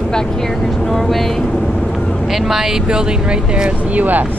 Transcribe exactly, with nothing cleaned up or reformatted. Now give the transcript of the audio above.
Back here, here's Norway, and my building right there is the U S.